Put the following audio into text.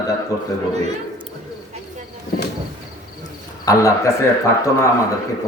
করতে হবে। আল্লাহর কাছে প্রার্থনা আমাদেরকে।